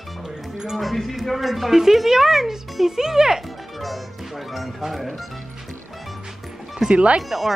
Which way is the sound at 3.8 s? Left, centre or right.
Centre.